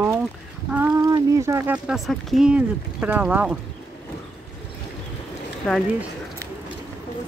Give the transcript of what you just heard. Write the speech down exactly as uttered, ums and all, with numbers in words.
Ah, ali já é a Praça Kennedy, pra lá, ó. Pra ali.